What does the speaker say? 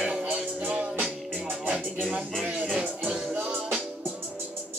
Got to get my bread up.